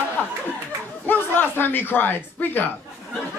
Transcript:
When was the last time he cried? Speak up.